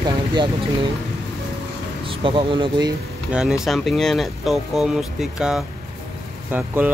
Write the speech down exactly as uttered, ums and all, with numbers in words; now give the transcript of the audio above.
Gak ngerti aku jenenge. Pokok ngono kuwi. Nah, ning sampingnya enek toko Mustika bakul.